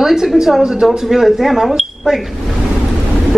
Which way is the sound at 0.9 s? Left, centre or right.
Centre.